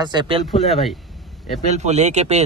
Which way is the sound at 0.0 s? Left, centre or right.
Centre.